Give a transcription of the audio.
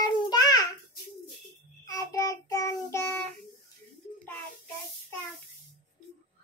Ada.